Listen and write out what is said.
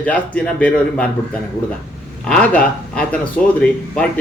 ಜಾಸ್ತಿನ ಬೇರೆಯವ್ರಿಗೆ ಮಾರ್ಬಿಡ್ತಾನೆ ಹುಡುಗ. ಆಗ ಆತನ ಸೋದರಿ ಪಾರ್ಟಿ.